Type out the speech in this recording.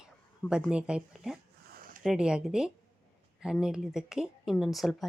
ಬದನೆಕಾಯಿ ಪಲ್ಯ ರೆಡಿಯಾಗಿದೆ. ನಾನಿಲ್ಲಿ ಇದಕ್ಕೆ ಇನ್ನೊಂದು ಸ್ವಲ್ಪ.